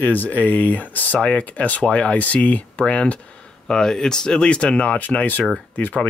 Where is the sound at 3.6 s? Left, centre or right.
Centre; by 5.4 s left.